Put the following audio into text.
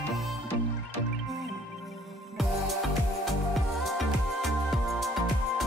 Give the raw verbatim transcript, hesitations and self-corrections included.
(no speech)